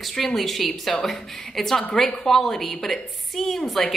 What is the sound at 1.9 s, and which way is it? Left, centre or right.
Speech, left.